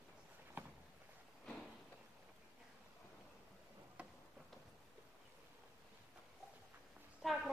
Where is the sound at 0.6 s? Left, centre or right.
Right.